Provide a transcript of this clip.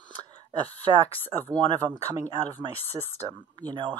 effects of one of them coming out of my system. You know,